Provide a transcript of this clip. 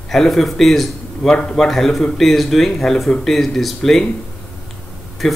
Hello 50 is what hello 50 is doing. Hello 50 is displaying.